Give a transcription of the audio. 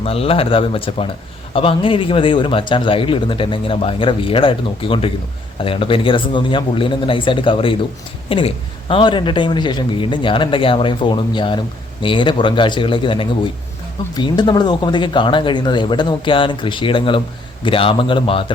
നല്ല ഹരിതാഭ്യം പച്ചപ്പാണ്. അപ്പോൾ അങ്ങനെ ഇരിക്കുമ്പോഴേ ഒരു മച്ചാൻ സൈഡിലിരുന്നിട്ട് എന്നെ ഇങ്ങനെ ഭയങ്കര വിയേഡായിട്ട് നോക്കിക്കൊണ്ടിരിക്കുന്നു. അത് കണ്ടപ്പോൾ എനിക്ക് രസം തോന്നി. ഞാൻ പുള്ളീനെ ഒന്ന് നൈസായിട്ട് കവർ ചെയ്തു. എനിവേ, ആ ഒരു എന്റർടൈൻമെൻറ്റിന് ശേഷം വീണ്ടും ഞാൻ എന്റെ ക്യാമറയും ഫോണും ഞാനും നേരെ പുറം കാഴ്ചകളിലേക്ക് തന്നെ അങ്ങ് പോയി. അപ്പം വീണ്ടും നമ്മൾ നോക്കുമ്പോഴത്തേക്കും കാണാൻ കഴിയുന്നത് എവിടെ നോക്കിയാലും കൃഷിയിടങ്ങളും ഗ്രാമങ്ങളും മാത്രമാണ്.